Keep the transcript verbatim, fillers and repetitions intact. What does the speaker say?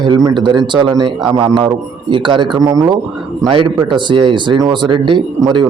Helmet ధరించాలని ఆమె అన్నారు. ఈ కార్యక్రమంలో నాయుడుపేట సిఐ శ్రీనివాసరెడ్డి మరియు.